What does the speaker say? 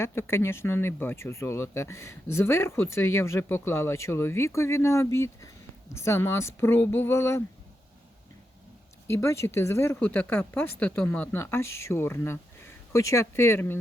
То, звісно, не бачу золота. Зверху це я вже поклала чоловікові на обід, сама спробувала. І бачите, зверху така паста томатна, аж чорна. Хоча термін.